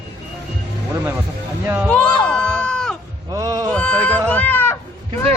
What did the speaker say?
오랜만에 봐서 안녕. 어, 잘가. 근데.